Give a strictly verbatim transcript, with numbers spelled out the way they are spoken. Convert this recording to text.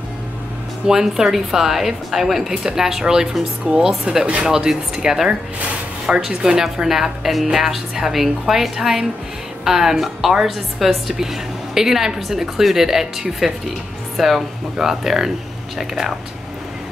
one thirty-five, I went and picked up Nash early from school so that we could all do this together. Archie's going down for a nap and Nash is having quiet time. Um, ours is supposed to be eighty-nine percent occluded at two fifty. So we'll go out there and check it out.